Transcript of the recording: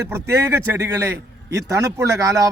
പ്രത്യേക ചെടികളെ ഈ തണുപ്പുള്ള കാലാവസ്ഥ.